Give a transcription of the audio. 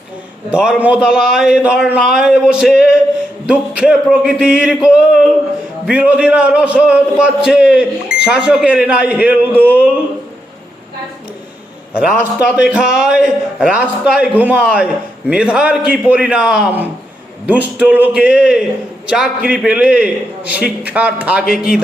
ধর্মতলায় ধর্নায় বসে দুঃখে প্রকৃতির কোল, বিরোধীরা রসদ পাচ্ছে, শাসকের নাই হেলদোল। রাস্তাতে খায়, রাস্তায় ঘুমায়, মেধার কি পরিণাম? দুষ্ট লোকে চাকরি পেলে শিক্ষার থাকে কি?